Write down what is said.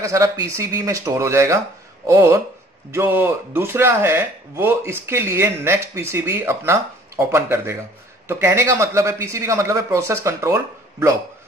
का सारा पीसीबी में स्टोर हो जाएगा और जो दूसरा है वो इसके लिए नेक्स्ट पीसीबी अपना ओपन कर देगा। तो कहने का मतलब है, पीसीबी का मतलब है process control block.